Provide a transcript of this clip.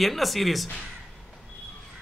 என்ன சீரியஸ்?